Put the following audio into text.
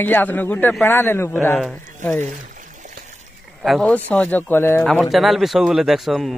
ଆସନୁ, ଗୁଟେ ପେଣା ଦେନୁ ପୁରା। ହଇ। ଆଉ ବହୁତ ସହଯୋଗ କଲେ। ଆମର ଚ୍ୟାନେଲ ବି ସବୁବେଲେ ଦେଖସନ୍।